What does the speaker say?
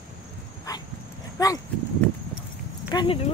Run! Run! Run!